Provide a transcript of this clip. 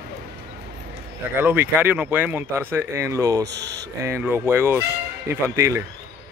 Acá los vicarios no pueden montarse en los juegos infantiles.